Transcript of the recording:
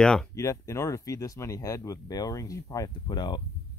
You'd have, in order to feed this many head with bale rings, you'd probably have to put out.